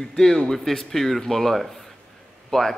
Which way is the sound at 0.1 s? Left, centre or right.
Centre.